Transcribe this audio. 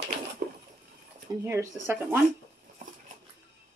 And here's the second one.